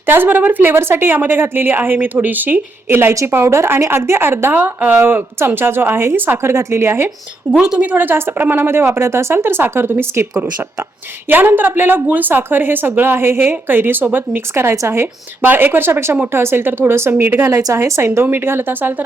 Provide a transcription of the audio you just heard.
त्याचबरोबर फ्लेवरसाठी यामध्ये घातलेली आहे मी थोडीशी इलायची पावडर आणि अगदी अर्धा चमचा जो आहे ही साखर घातलेली आहे. गूळ तुम्ही थोडं जास्त प्रमाणामध्ये वापरत असाल तर साखर तुम्ही स्किप करू शकता. यानंतर आपल्याला गूळ, साखर हे सगळं आहे हे कैरीसोबत मिक्स करायचं आहे. बाळ 1 वर्षापेक्षा मोठं असेल तर थोडंसं मीठ घालायचं आहे. सैंधव मीठ घालत असाल तर.